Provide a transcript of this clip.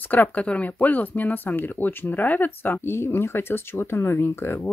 Скраб, которым я пользовалась, мне на самом деле очень нравится. И мне хотелось чего-то новенькое.